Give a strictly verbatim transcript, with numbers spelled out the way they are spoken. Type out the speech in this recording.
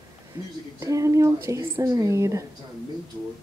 Daniel Jason Reed.